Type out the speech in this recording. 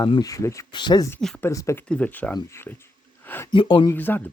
Myśleć, przez ich perspektywę trzeba myśleć i o nich zadbać.